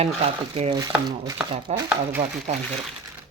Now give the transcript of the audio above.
காற்று கீழே வச்சிடணும். வச்சுட்டாக்கா அது பாட்டுன்னு காஞ்சிரும்.